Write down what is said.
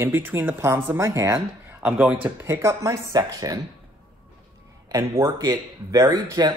In between the palms of my hand, I'm going to pick up my section and work it very gently.